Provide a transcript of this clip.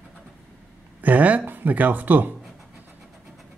18.